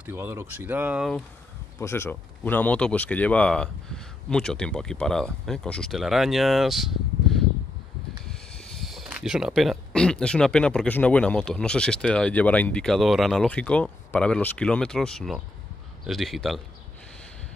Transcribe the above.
Amortiguador oxidado. Pues eso, una moto pues que lleva mucho tiempo aquí parada, ¿eh? Con sus telarañas. Y es una pena, es una pena porque es una buena moto. No sé si este llevará indicador analógico para ver los kilómetros, no, es digital.